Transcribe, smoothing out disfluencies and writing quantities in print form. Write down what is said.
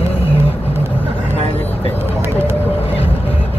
Perfect.